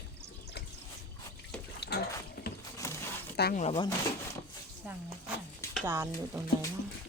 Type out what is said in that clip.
ตั้งแล้วบ่ สั่งแล้วจ้ะ จานอยู่ตรงไหนเนาะ